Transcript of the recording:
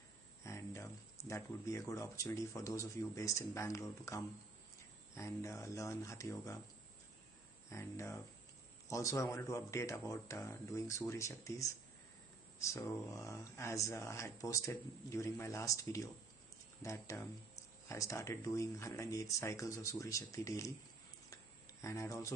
And that would be a good opportunity for those of you based in Bangalore to come and learn Hatha Yoga. And also I wanted to update about doing Suryashaktis. So as I had posted during my last video that I started doing 108 cycles of Surya Shakti daily, and I'd also